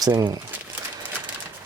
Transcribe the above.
ซึ่ง